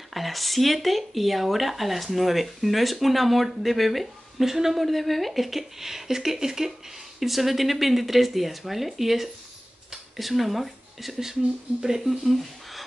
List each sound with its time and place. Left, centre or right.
0.1 s speech: centre
4.7 s speech: centre